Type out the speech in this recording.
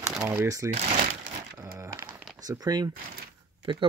Obviously, Supreme pickup.